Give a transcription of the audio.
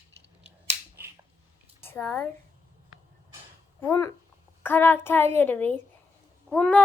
Arkadaşlar, bunun karakterleri biz. Bunlar.